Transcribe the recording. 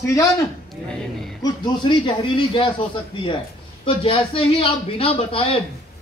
Oxygen कुछ दूसरी जहरीली गैस हो सकती है। तो जैसे ही आप बिना बताए।